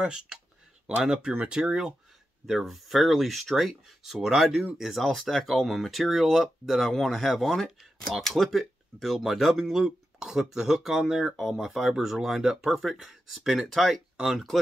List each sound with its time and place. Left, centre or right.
0.0 s speech: centre